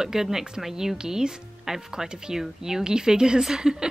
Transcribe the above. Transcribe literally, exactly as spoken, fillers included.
Look good next to my Yugis. I have quite a few Yugi figures.